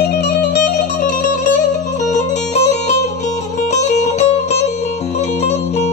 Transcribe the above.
(no speech)